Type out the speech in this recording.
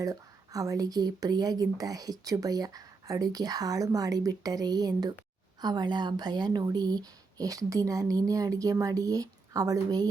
ಅವಳಿಗೆ ಪ್ರಿಯಾಗಿಂತ ಹೆಚ್ಚು ಭಯ, ಅಡುಗೆ ಹಾಳು ಮಾಡಿಬಿಟ್ಟರೆ ಎಂದು. ಅವಳ ಭಯ ನೋಡಿ ಎಷ್ಟ್ ದಿನ ನೀನೇ ಅಡುಗೆ ಮಾಡಿಯೇ ಅವಳುವೆ.